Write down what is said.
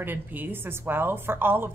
Piece as well for all of